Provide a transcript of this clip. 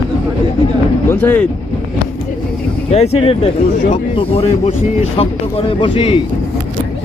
কোন সাইড? এই সাইডে। শক্ত করে বসি, শক্ত করে বসি।